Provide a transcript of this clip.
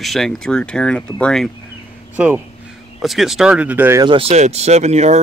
Ricocheting through, tearing up the brain. So let's get started today. As I said, 7 yard.